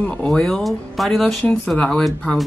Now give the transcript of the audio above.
Oil body lotion, so that would probably